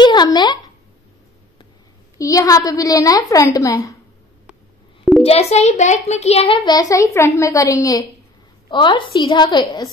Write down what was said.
हमें यहाँ पे भी लेना है फ्रंट में। जैसा ही बैक में किया है वैसा ही फ्रंट में करेंगे और सीधा।